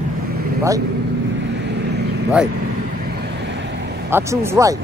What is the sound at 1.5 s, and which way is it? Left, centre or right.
Vehicle, right.